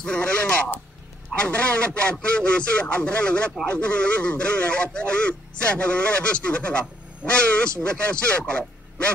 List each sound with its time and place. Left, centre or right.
0.0 s speech: centre